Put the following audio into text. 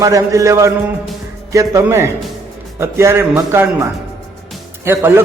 તમારે સમજી લેવાનું કે તમે અત્યારે મકાનમાં એક અલગ.